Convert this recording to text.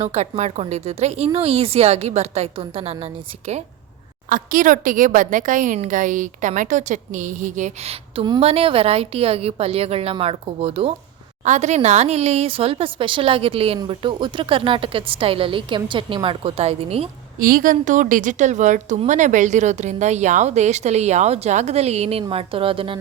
Cut ಮಾಡ್ಕೊಂಡಿದ್ದಿದ್ರೆ ಇನ್ನೂ ಈಸಿಯಾಗಿ ಬರ್ತಾಯಿತ್ತು ಅಂತ ನನ್ನ ಅನಿಸಿಕೆ. ಅಕ್ಕಿ ರೊಟ್ಟಿಗೆ ಬದನೆಕಾಯಿ ಎಣ್ಗಾಯಿ, ಟೊಮೆಟೊ ಚಟ್ನಿ, ಹೀಗೆ ತುಂಬಾ ವೆರೈಟಿಯಾಗಿ ಪಲ್ಯಗಳನ್ನ ಮಾಡ್ಕೋಬೋದು. ಆದರೆ ನಾನಿಲ್ಲಿ ಸ್ವಲ್ಪ ಸ್ಪೆಷಲ್ ಆಗಿರಲಿ ಅಂದ್ಬಿಟ್ಟು ಉತ್ತರ ಕರ್ನಾಟಕದ ಸ್ಟೈಲಲ್ಲಿ ಕೆಂಪು ಚಟ್ನಿ ಮಾಡ್ಕೋತಾ ಇದ್ದೀನಿ. ಈಗಂತೂ ಡಿಜಿಟಲ್ ವರ್ಲ್ಡ್ ತುಂಬಾ ಬೆಳೆದಿರೋದ್ರಿಂದ ಯಾವ ದೇಶದಲ್ಲಿ ಯಾವ ಜಾಗದಲ್ಲಿ ಏನೇನು ಮಾಡ್ತಾರೋ ಅದನ್ನು.